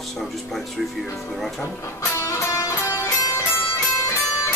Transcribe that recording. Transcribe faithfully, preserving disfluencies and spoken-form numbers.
So I'll just play it through for you for the right hand.